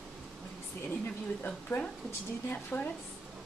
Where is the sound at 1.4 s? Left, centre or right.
Left.